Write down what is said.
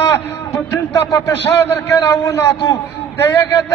دلته په پېښور کې راونه دو. د.